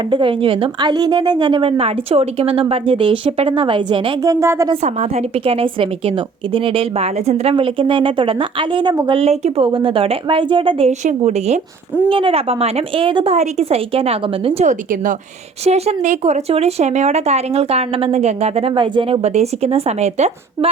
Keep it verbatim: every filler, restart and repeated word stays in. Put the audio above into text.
കണ്ടു കഴിഞ്ഞുവെന്നും അലീനയെ ഞാൻ ഇവിടെ അടിച്ചോടിക്കുമെന്നും പറഞ്ഞ് ദേഷ്യപ്പെടുന്ന വൈജയനെ ഗംഗാധരൻ സമാധാനിപ്പിക്കാനായി ശ്രമിക്കുന്നു. ഇതിനിടയിൽ ബാലചന്ദ്രൻ വിളിക്കുന്നതിനെ തുടർന്ന് അലീന മുകളിലേക്ക് പോകുന്നതോടെ വൈജയുടെ ദേഷ്യം കൂടുകയും ഇങ്ങനൊരു അപമാനം ഏത് ഭാര്യയ്ക്ക് സഹിക്കാനാകുമെന്നും ചോദിക്കുന്നു. ശേഷം നീ കുറച്ചുകൂടി ക്ഷമയോടെ കാര്യങ്ങൾ കാണണമെന്ന് ഗംഗാധരൻ വൈജയനെ ഉപദേശിക്കുന്ന സമയത്ത്.